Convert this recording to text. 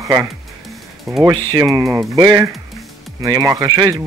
8B, на Yamaha 6B.